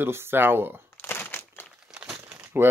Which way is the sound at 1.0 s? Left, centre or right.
Left.